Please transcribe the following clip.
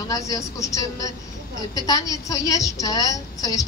W związku z czym pytanie, co jeszcze.